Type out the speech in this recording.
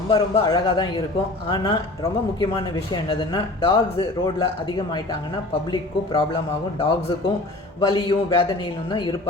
ரொம்ப ரொம்ப அழகாக தான் இருக்கும். ஆனால் ரொம்ப முக்கியமான விஷயம் என்னதுன்னா, டாக்ஸ் ரோட்டில் அதிகமாயிட்டாங்கன்னா பப்ளிக்கும் ப்ராப்ளம் ஆகும், டாக்ஸுக்கும் வலியும் வேதனையிலும் தான் இருப்பாங்க.